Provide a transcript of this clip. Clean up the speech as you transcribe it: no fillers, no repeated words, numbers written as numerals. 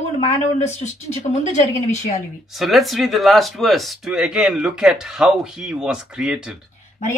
మానవుడు సృష్టించక ముందు జరిగిన విషయాలు ఇవి. So let's read the last verse to again look at how he was created. మరి.